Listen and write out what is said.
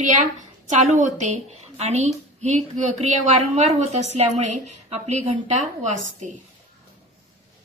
क्रिया चालू होते आणि ही क्रिया वारंवार होत असल्यामुळे आपली घंटा वाजते.